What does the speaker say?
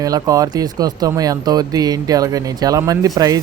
ఇలా కార్ తీసుకొస్తాము, ఎంత అవుద్ది ఏంటి అలాగని. చాలా మంది ప్రైస్.